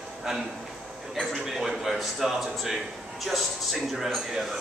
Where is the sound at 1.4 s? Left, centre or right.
Centre.